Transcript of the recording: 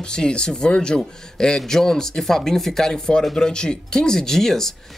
Se Virgil, Jones e Fabinho ficarem fora durante 15 dias,